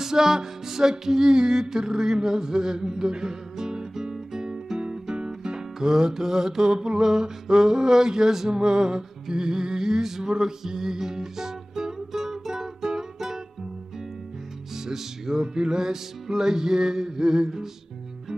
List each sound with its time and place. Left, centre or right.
0.0 s music: centre
14.9 s music: centre